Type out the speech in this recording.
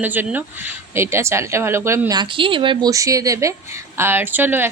জন্য এটা চালটা ভালো করে মাখিয়ে এবার বসিয়ে দেবে। আর চলো।